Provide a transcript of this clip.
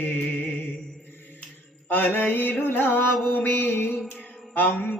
അലയിലുലാവുമീ.